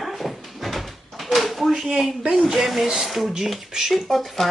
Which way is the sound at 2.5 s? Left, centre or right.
Centre.